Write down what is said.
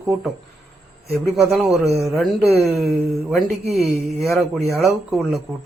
கூட்டம். எப்படி பார்த்தாலும் ஒரு 2 வண்டிக்கு ஏறக்கூடிய அளவுக்கு உள்ள கூட்டம்.